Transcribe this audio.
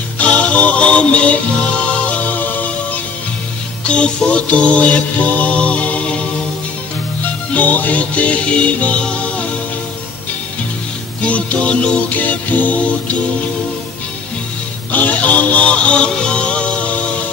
ʻA hoʻo meʻa ko Futu e pō mo ʻete hiva, kuo tonu ke putu ʻa e ʻangaʻanga.